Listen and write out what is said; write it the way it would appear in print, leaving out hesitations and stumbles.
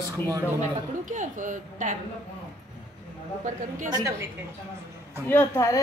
तो मैं पकड़ूं क्या टैप ऊपर करूं क्या इसको? यो थारे।